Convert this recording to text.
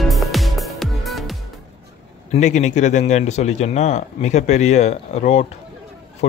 இன்றைக்கு நிற்கிறது எங்கன்னு சொல்லி சொன்னால் மிகப்பெரிய ரோட்.